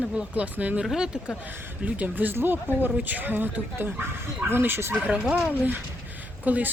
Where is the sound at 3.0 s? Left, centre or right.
Right.